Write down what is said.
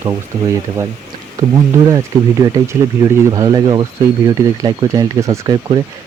অবস্থা হয়ে যেতে পারে। তো বন্ধুরা, আজকে ভিডিও এটাই ছিল। ভিডিওটি যদি ভালো লাগে অবশ্যই ভিডিওটি লাইক করে চ্যানেলটিকে সাবস্ক্রাইব করে।